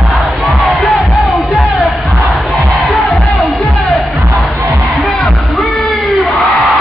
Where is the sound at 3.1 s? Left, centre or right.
Left.